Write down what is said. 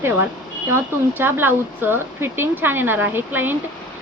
ठेवाल तेव्हा तुमच्या ब्लाऊजचं फिटिंग छान येणार आहे. क्लायंट.